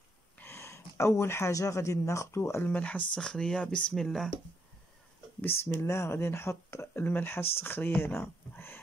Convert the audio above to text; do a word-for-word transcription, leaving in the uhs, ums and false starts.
أول حاجة غادي ناخذ الملحة الصخريه، بسم الله بسم الله. غادي نحط الملحة الصخريه هنا.